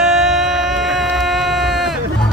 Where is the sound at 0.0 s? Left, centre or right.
Centre.